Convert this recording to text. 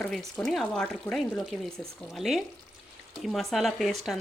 వేసుకొని ఆ వాటర్ కూడా ఇందులోకి వేసేసుకోవాలి. ఈ మసాలా పేస్ట్.